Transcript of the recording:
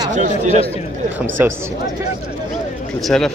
65 3000.